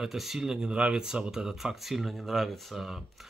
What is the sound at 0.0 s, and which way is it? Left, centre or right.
Speech, centre.